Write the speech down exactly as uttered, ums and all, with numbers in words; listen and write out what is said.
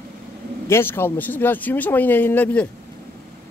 Geç kalmışız. Biraz çürümüş ama yine yenilebilir.